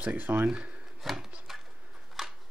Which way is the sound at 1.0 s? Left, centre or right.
Centre.